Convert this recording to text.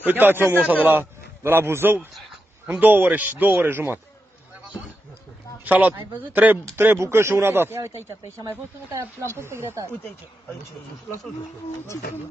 Uitați omul ăsta de la Buzău, în 2 ore și 2 ore jumate. Și-a luat trei bucăți și una dat. Ia uite aici, pe și a mai fost unul care l-am pus pe grătar. Uite aici, aici. Lasă-l.